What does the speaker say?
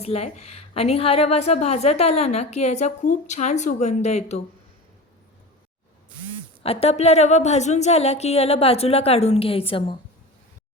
आहे आणि हा रवा असा भाजत आला ना की याचा खूप छान सुगंध येतो. आता आपला रवा भाजून झाला की याला बाजूला काढून घ्यायचं मग.